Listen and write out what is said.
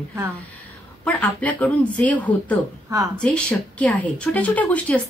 पण आपल्याकडून जे होतं, जे शक्य आहे, छोट्या छोट्या गोष्टी असतात.